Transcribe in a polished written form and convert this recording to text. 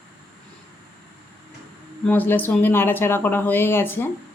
মশলার সঙ্গে নাড়াচাড়া করা হয়ে গেছে।